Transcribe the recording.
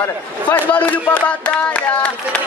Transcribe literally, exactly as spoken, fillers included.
Faz barulho pra batalha.